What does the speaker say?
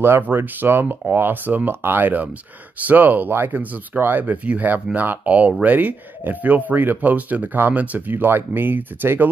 Leverage some awesome items. So like and subscribe if you have not already, and feel free to post in the comments if you'd like me to take a